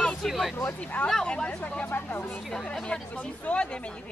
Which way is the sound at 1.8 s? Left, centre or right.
Left.